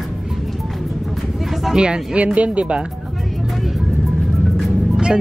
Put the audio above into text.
Yan, yan din, di ba?